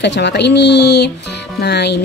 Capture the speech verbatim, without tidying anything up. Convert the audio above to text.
Kacamata ini. Nah, ini.